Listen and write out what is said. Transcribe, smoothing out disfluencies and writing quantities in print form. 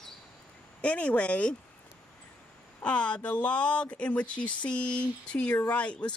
Anyway, the log in which you see to your right was